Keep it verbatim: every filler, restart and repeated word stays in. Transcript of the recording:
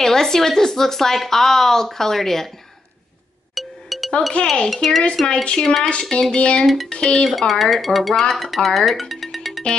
Okay, let's see what this looks like all colored in. Okay, here is my Chumash Indian cave art or rock art.